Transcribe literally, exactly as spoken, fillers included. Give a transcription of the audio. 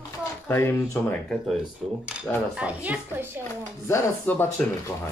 Tajemniczą rękę, to jest tu. Zaraz tam wszystko. A jak to się łączy? Zaraz zobaczymy, kochani.